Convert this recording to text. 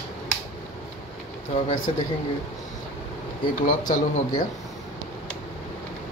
तो आप ऐसे देखेंगे एक लॉक चालू हो गया।